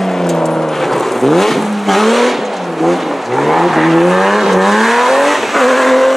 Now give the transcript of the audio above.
(no speech)